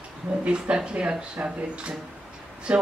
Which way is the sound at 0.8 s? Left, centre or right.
Centre.